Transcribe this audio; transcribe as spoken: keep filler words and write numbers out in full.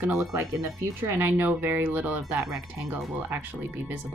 Gonna look like in the future, and I know very little of that rectangle will actually be visible.